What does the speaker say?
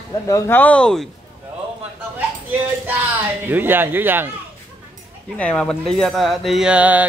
Lên đường thôi. Dữ dằn, dữ dằn. Chuyến này mà mình đi.